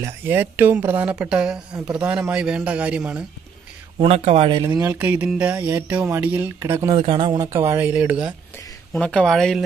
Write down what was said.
ഏറ്റവും പ്രധാനമായി വേണ്ട കാര്യമാണ് ഉണക്ക വാഴയില. നിങ്ങൾക്ക് ഇതിന്റെ ഏറ്റവും അടിയിൽ കിടക്കുന്നത് കാണാം. ഉണക്ക വാഴയില ഇടുക. ഉണക്ക വാഴയിൽ.